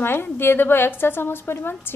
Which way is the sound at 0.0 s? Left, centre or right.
Left.